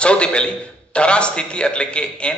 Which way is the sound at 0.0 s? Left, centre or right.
Left.